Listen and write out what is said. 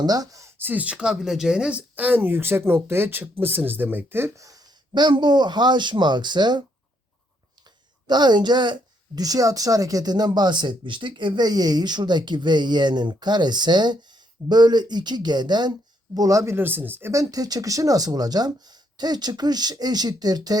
Siz çıkabileceğiniz en yüksek noktaya çıkmışsınız demektir. Ben bu H max'ı daha önce düşey atış hareketinden bahsetmiştik. VY'yi şuradaki VY'nin karesi bölü 2G'den bulabilirsiniz. Ben T çıkışı nasıl bulacağım? T çıkış eşittir T.